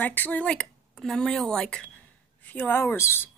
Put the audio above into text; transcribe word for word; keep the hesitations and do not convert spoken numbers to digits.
Actually, like, a memory of like a few hours.